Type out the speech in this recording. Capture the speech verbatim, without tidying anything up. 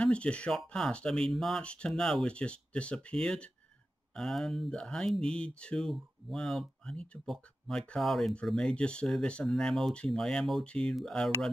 Time has just shot past. I mean, March to now has just disappeared, and I need to, well, I need to book my car in for a major service and an M O T. My M O T uh, runs.